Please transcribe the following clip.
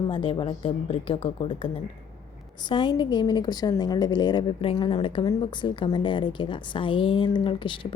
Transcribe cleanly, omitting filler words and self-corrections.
അതേപോലെ ഗബ്രിക്കൊക്കെ കൊടുക്കുന്നുണ്ട്. സായിന്റെ ഗെയിമിനെ കുറിച്ച് നിങ്ങളുടെ വിലയേറെ അഭിപ്രായങ്ങൾ നമ്മുടെ കമൻറ്റ് ബോക്സിൽ കമൻറ്റായി അറിയിക്കുക. സായിനെ നിങ്ങൾക്ക് ഇഷ്ടപ്പെട്ട.